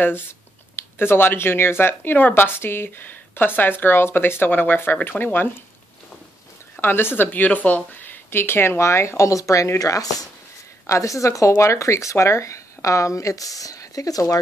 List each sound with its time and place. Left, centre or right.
0.7 s speech: left
6.8 s speech: left